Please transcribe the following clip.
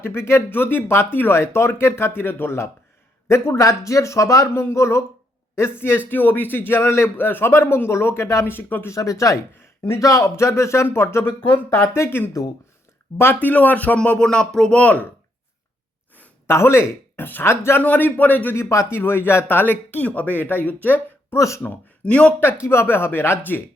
Certificate যদি বাতিল হয়, তর্কের খাতিরে ধরলাম, দেখুন রাজ্যের সবার মঙ্গল হোক, SC ST OBC general সবার মঙ্গল হোক, এটা আমি শিক্ষক হিসাবে চাই। কিন্তু যা অবজারভেশন, পর্যবেক্ষণ, তাতে কিন্তু বাতিল হওয়ার সম্ভাবনা প্রবল। তাহলে 7 জানুয়ারির পরে যদি বাতিল হয়ে যায় তাহলে কি হবে, এটাই হচ্ছে প্রশ্ন। নিয়োগটা কিভাবে হবে রাজ্যে?